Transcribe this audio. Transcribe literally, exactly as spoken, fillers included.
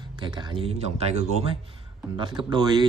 Kể cả như những dòng Tiger gốm ấy, đắt gấp đôi.